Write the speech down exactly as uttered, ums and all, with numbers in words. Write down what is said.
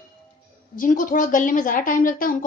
जिनको थोड़ा गलने में ज़्यादा टाइम लगता है उनको।